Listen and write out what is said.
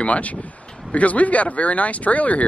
Much, because we've got a very nice trailer here.